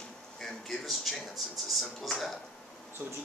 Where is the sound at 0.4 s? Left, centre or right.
Centre.